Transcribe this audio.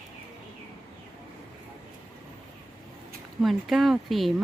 เหมือน94